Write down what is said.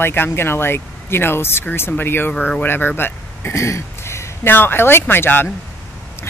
Like I'm gonna, like, you know, screw somebody over or whatever. But now I like my job.